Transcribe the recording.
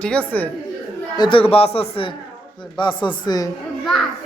ঠিক আছে? এই তো বাস আছে, বাস আছে। বাস।